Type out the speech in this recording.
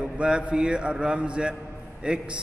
يبقى في الرمز X.